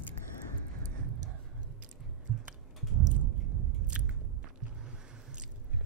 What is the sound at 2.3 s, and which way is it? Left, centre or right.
Chewing, right.